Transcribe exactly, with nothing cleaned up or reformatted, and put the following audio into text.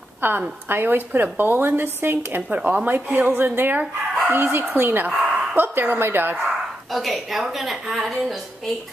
Um, I always put a bowl in the sink and put all my peels in there. Easy cleanup. Oh, there go my dogs. Okay, now we're gonna add in those eight